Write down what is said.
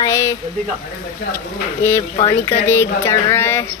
है। ये पानी का देग चढ़ रहा है।